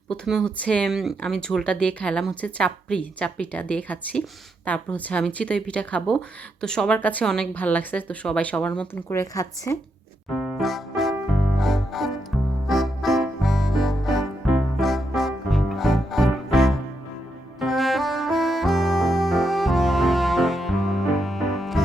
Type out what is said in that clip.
প্রথমে হচ্ছে আমি ঝোলটা দিয়ে খাইলাম, হচ্ছে চাপড়িটা দিয়ে খাচ্ছি। তারপর হচ্ছে আমি চিতই পিঠা খাবো। তো সবার কাছে অনেক ভালো লাগছে, তো সবাই সবার মতন করে খাচ্ছে।